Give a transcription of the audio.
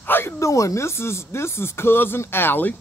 How you doing? This is Cousin Allie.